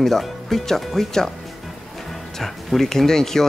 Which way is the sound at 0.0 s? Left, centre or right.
Centre.